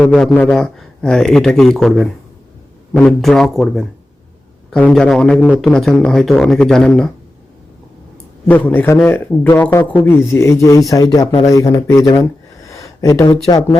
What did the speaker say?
আপনারা এটাকে করবেন, মানে ড্র করবেন, কারণ যারা অনেক নতুন আছেন হয়তো অনেকে জানেন না। দেখুন এখানে ড্র করা খুবই ইজি। এই যে এই সাইডে আপনারা এখানে পেয়ে যাবেন, এটা হচ্ছে আপনার।